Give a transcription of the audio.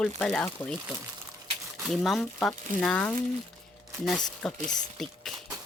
Pala ako ito. 5 pack ng Nescafe stick.